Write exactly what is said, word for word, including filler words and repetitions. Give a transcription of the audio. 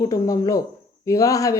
కుటుంబంలో వివాహ.